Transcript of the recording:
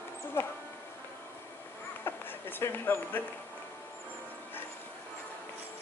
재밌나 본데?